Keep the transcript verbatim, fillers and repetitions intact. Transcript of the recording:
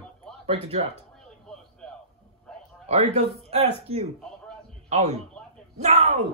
Break the draft. Alright, goes Askew. Oh, no!